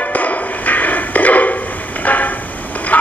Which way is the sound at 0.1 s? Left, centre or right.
Left.